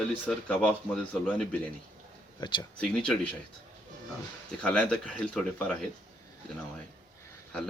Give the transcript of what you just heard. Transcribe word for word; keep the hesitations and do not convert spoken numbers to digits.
Sir कबाबमध्ये चालू आहे आणि बिर्याणी. अच्छा. सिग्नेचर डिश आहेत. हां, ते खाल्ल्यानंतर कळेल, थोडेफार आहेत ते नाव आहे. खाल्ल्या.